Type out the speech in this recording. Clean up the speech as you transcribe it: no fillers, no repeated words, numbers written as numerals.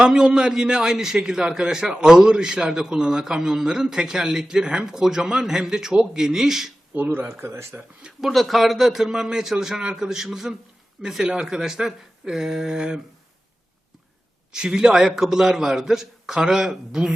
Kamyonlar yine aynı şekilde arkadaşlar, ağır işlerde kullanılan kamyonların tekerlekleri hem kocaman hem de çok geniş olur arkadaşlar. Burada karda tırmanmaya çalışan arkadaşımızın mesela arkadaşlar çivili ayakkabılar vardır. Kara buz.